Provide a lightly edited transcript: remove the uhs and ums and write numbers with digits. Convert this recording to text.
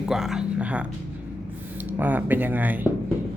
กว่านะฮะ ว่าเป็นยังไง